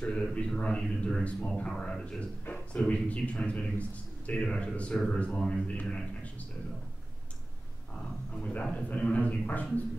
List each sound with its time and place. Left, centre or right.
0.0 s a man's voice: centre
8.4 s a man's voice: centre